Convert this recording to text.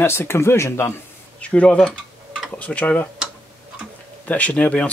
That's the conversion done. Screwdriver, pop switch over. That should now be on.